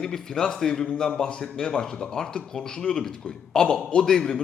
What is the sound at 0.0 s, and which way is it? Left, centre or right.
A man's voice, centre.